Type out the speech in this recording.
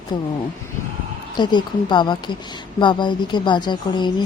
তো তা দেখুন বাবা এদিকে বাজার করে এনে।